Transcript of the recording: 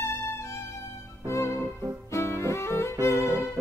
(no speech)